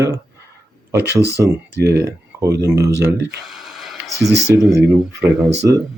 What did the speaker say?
Açılsın diye koyduğum bir özellik. Siz istediğiniz gibi bu frekansı.